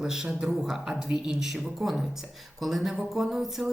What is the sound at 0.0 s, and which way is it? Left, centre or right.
A man's voice, centre.